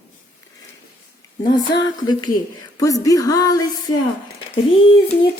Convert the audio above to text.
На заклики позбігалися різні.